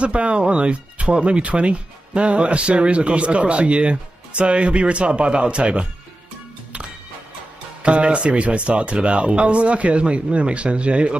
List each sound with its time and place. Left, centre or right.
0.0 s speech: right
7.8 s speech: right